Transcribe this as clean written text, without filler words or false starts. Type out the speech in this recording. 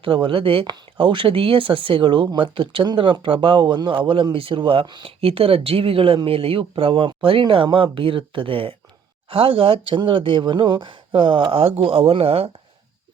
ಮಾತ್ರವಲ್ಲದೆ ಔಷಧೀಯ ಸಸ್ಯಗಳು ಮತ್ತು ಚಂದ್ರನ ಪ್ರಭಾವವನ್ನು ಅವಲಂಬಿಸಿರುವ ಇತರ ಜೀವಿಗಳ ಮೇಲೆಯೂ ಪರಿಣಾಮ ಬೀರುತ್ತದೆ. ಆಗ ಚಂದ್ರದೇವನು ಹಾಗೂ ಅವನ.